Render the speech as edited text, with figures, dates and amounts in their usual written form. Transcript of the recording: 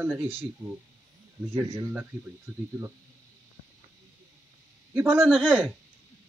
Naghi ishi ipu Major General lakhi hipau ithulu keu lo. Ipalo naghi.